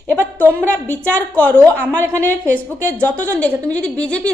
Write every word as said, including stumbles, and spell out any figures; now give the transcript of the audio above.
এবার তোমরা বিচার করো, আমার এখানে ফেসবুকে যতজন দেখছো, তুমি যদি বিজেপি।